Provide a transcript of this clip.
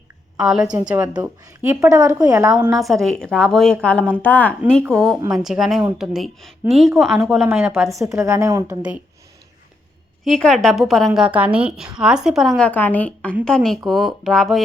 ఆలోచించవద్దు. ఇప్పటి వరకు ఎలా ఉన్నా సరే రాబోయే కాలమంతా నీకు మంచిగానే ఉంటుంది. నీకు అనుకూలమైన పరిస్థితులుగానే ఉంటుంది. ఇక డబ్బు పరంగా కానీ ఆస్తి పరంగా కానీ అంతా నీకు రాబోయే.